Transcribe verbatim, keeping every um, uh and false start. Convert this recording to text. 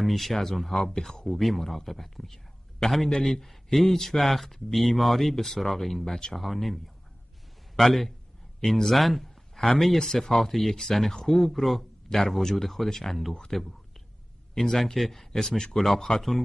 همیشه از اونها به خوبی مراقبت می‌کرد. به همین دلیل هیچ وقت بیماری به سراغ این بچه ها نمی اومد. بله، این زن همه صفات یک زن خوب رو در وجود خودش اندوخته بود. این زن که اسمش گلاب خاتون.